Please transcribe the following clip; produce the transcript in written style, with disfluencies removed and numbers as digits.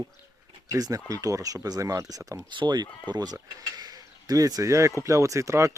різних культур, щоб займатися там сої, кукурузи. Дивіться, я як купляв оцей трактор.